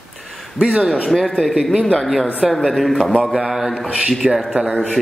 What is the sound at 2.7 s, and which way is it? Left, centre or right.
Speech, centre.